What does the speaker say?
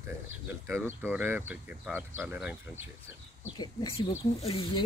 Del traduttore, perché Pat parlerà in francese. Ok, merci beaucoup Olivier.